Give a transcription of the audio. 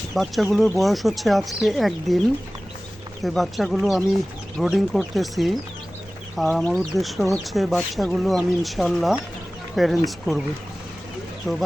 বাচ্চাগুলোর বয়স হচ্ছে আজকে একদিন। এই বাচ্চাগুলো আমি ব্রুডিং করতেছি, আর আমার উদ্দেশ্য হচ্ছে বাচ্চাগুলো আমি ইনশাল্লাহ প্যারেন্টস করব। তো।